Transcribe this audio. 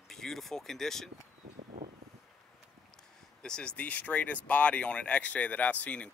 Beautiful condition. This is the straightest body on an XJ that I've seen in